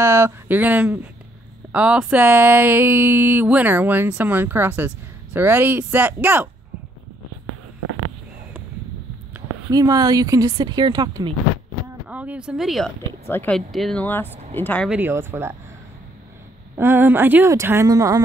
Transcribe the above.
You're gonna all say winner when someone crosses. So ready, set, go! Meanwhile, you can just sit here and talk to me. I'll give some video updates like I did in the last entire video was for that. I do have a time limit on